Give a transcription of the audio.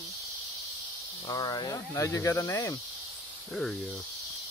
All right. Yeah, now you get a name. There we go.